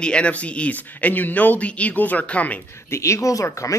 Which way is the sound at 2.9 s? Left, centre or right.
Left.